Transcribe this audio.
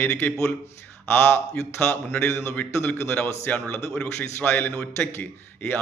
America ഇപ്പോൾ ആ യുദ്ധ മുന്നണിയിൽ നിന്ന് വിട്ടുനിൽക്കുന്ന ഒരവസ്ഥയാണുള്ളത്. ഒരുപക്ഷെ ഇസ്രായേലിന് ഒറ്റയ്ക്ക് ഈ